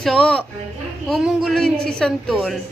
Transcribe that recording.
So, huwag mong guluhin si Santol.